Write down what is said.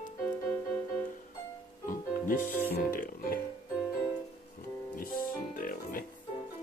日清だよね。日清だよね。